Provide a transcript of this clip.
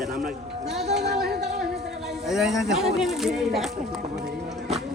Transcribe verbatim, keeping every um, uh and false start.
এই যে, এই যে, এই যে।